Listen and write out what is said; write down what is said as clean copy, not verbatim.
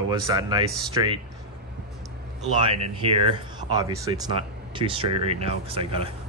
Was that nice straight line in here. Obviously it's not too straight right now because I gotta